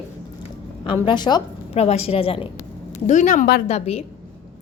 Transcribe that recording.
আমরা সব প্রবাসীরা জানি। 2 নাম্বার দাবি।